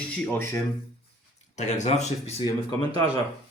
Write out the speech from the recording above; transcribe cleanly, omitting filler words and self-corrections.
38. Tak jak zawsze wpisujemy w komentarzach.